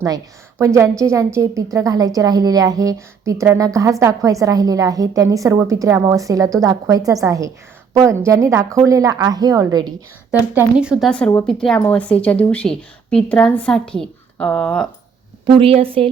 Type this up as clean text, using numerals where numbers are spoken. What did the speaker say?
नाही. पण ज्यांचे ज्यांचे पित्र घालायचे राहिलेले आहे, पित्रांना घास दाखवायचा राहिलेला आहे, त्यांनी सर्व पित्रे अमावस्येला तो दाखवायचाच आहे. पण ज्यांनी दाखवलेला आहे ऑलरेडी, तर त्यांनीसुद्धा सर्व पित्रे अमावस्येच्या दिवशी पित्रांसाठी पुरी असेल.